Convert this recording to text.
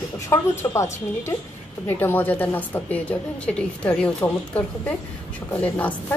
সর্বোচ্চ 5 মিনিটে আপনি একটা মজাদার নাস্তা পেয়ে যাবেন। সেটা ইফতারিও চমৎকার হবে, সকালের নাস্তা।